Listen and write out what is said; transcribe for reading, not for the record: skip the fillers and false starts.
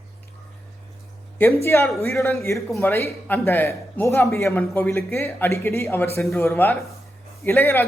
எம்ஜிஆர் உயிருடன் இருக்கும் வரை அந்த மூகாம்பிகை அம்மன் கோவிலுக்கு அடிக்கடி அவர் சென்று வருவார். இளையராஜா.